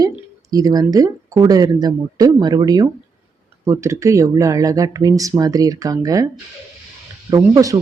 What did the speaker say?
இது வந்து கூட இருந்த மொட்டு மறுபடியும் பூத்திருக்கு. எவ்வளோ அழகாக ட்வின்ஸ் மாதிரி இருக்காங்க. ரொம்ப.